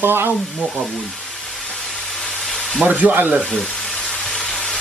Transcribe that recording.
مطاعم مو قبول، مرجوع اللفة.